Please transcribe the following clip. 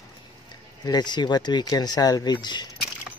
Let's see what we can salvage.